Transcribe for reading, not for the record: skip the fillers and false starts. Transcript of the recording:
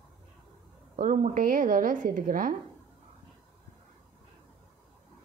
ஒரு முட்டையை இதோட சேர்த்துக்கிறேன்.